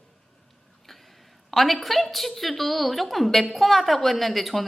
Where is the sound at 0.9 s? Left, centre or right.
Centre.